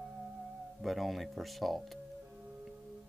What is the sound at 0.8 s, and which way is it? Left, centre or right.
Speech, centre.